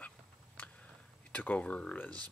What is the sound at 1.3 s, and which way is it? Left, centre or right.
Speech, left.